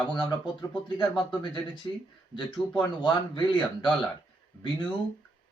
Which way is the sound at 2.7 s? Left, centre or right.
Centre.